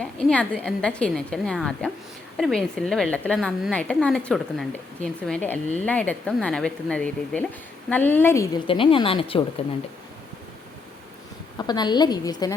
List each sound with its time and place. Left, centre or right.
0.0 s a woman's voice: centre; by 9.4 s left
11.5 s a woman's voice: centre